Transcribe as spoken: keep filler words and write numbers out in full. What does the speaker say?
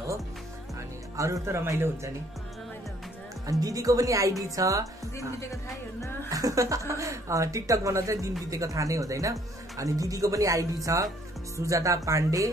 हो। अनि अरू त रमाइलो हुन्छ नि। रमाइलो हुन्छ। अनि दिदीको पनि आइडी छ। दिन बितेको थाहै हुन्न। टिकटक बनाउँदा चाहिँ दिन बितेको थाहा नै हुँदैन। अनि दिदीको पनि आइडी छ, सुजाता पाण्डे।